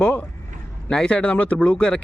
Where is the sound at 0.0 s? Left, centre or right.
Left.